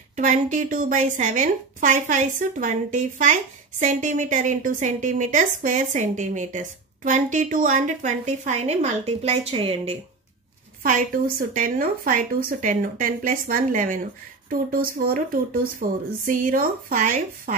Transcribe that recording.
22 by 7, 5 fives 25, centimeter into centimeter square centimeters. 22 and 25ని multiply చేయండి. 5 twos 10, 5 twos 10, 10 plus 1 11, 2 twos 4, 2 twos 4, 0 5 5.